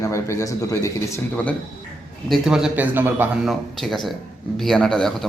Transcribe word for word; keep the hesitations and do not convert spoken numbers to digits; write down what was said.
Number page আছে, দুটোই দেখিয়ে দিচ্ছি আমি তোমাদের। দেখতে পাচ্ছ পেজ নাম্বার বাহান্ন, ঠিক আছে। ভিয়ানাটা দেখো।